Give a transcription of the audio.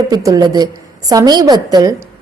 பிறப்பித்துள்ளது. சமீபத்தில்.